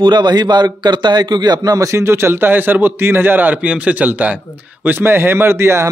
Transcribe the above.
पूरा वही बार करता है, क्योंकि अपना मशीन जो चलता है सर वो 3000 RPM से चलता है। उसमें हैमर दिया है।